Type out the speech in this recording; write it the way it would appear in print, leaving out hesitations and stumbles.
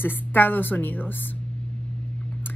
Estados Unidos.